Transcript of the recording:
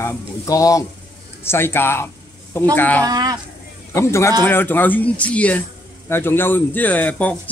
梅江、西甲、東甲，咁仲有圈枝啊，仲有唔知博。